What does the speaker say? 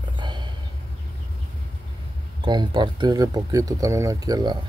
Compartirle poquito también aquí a la.